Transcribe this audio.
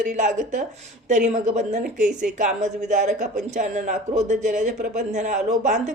लागत तरी मग बंधन कैसे. कामज विदारका पंचानना क्रोध जलज प्रबंधना लोभांध.